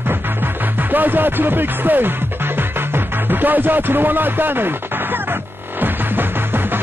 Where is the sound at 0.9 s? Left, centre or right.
Right.